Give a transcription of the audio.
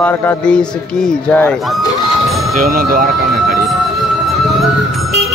द्वारकाधीश की जय। दोनों द्वारका में खड़ी।